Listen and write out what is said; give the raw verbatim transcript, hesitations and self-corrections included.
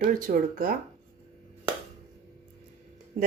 ഒഴിച്ചു കൊടുക്കുക.